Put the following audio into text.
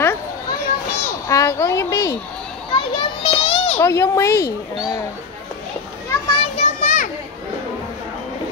Hả? À, con zombie. Con zombie. À.